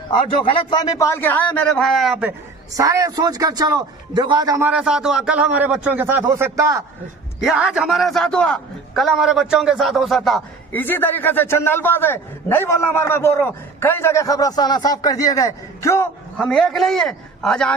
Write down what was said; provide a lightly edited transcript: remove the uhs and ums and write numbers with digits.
और जो गलत फहमी पाल के आए मेरे भाई यहाँ पे, सारे सोच कर चलो। देखो आज हमारे साथ हुआ, कल हमारे बच्चों के साथ हो सकता। ये आज हमारे साथ हुआ, कल हमारे बच्चों के साथ हो सकता। इसी तरीके से चंद अल्फाज है, नहीं बोलना हमारे, मैं बोल रहा हूँ, कई जगह कब्रिस्तान साफ कर दिए गए। क्यों? हम एक नहीं है। आज।